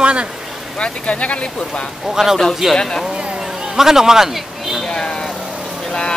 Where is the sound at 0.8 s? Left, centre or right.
Left.